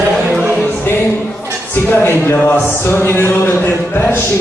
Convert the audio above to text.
День цікавий для вас. Сьогодні ви робите перші.